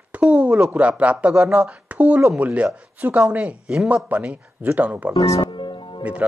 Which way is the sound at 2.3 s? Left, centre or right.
Right.